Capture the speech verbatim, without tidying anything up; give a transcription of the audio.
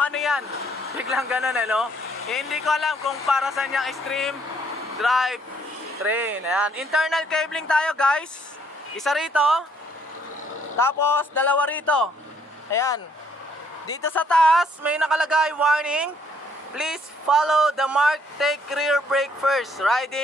Ano yan? Biglang ganun eh, no? Hindi ko alam kung para saan yung Extreme Drive Train. Ayan. Internal cabling tayo, guys. Isa rito. Tapos, dalawa rito. Ayan. Dito sa taas, may nakalagay warning. Please follow the mark. Take rear brake first. Riding.